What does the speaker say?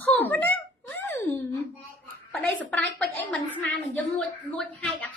ហូបណាប្តីសប្រាយពេជ្រអីមិនស្មើនឹងយើងលួចហែក។